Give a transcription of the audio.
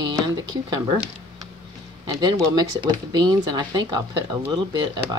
And the cucumber. And then we'll mix it with the beans, and I think I'll put a little bit of